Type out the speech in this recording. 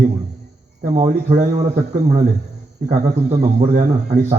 म्हणून. त्या माऊली थोड्या वेळाने मला चटकन म्हणाले की काका, तुमचा नंबर द्या ना आणि.